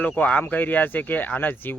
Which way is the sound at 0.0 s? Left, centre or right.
Left.